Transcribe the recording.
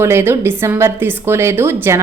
December తీసుకోలేదు,